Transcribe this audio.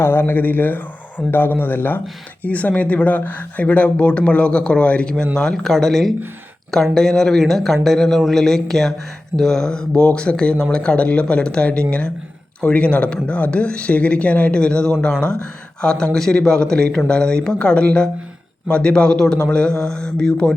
സാധാരണഗതിയിൽ ഉണ്ടാകുന്നതല്ല. ഈ സമയത്ത് ഇവിടെ ബോട്ടും വള്ളമൊക്കെ കുറവായിരിക്കും. എന്നാൽ കടലിൽ കണ്ടെയ്നർ വീണ് കണ്ടെയ്നറിനുള്ളിലെ ബോക്സൊക്കെ നമ്മൾ കടലിൽ പലയിടത്തായിട്ട് ഇങ്ങനെ ഒഴുകി നടപ്പുണ്ട്. അത് ശേഖരിക്കാനായിട്ട് വരുന്നത് കൊണ്ടാണ് ആ തങ്കശ്ശേരി ഭാഗത്ത് ലൈറ്റ് ഉണ്ടായിരുന്നത്. ഇപ്പം കടലിന്റെ മധ്യഭാഗത്തോട്ട് നമ്മൾ വ്യൂ പോയിന്റ്.